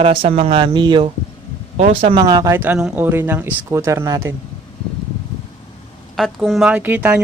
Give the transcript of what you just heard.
Sa mga Mio o sa mga kahit anong uri ng scooter natin. At kung makikita nyo